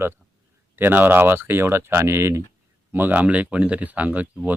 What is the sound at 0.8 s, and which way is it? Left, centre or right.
Speech, right.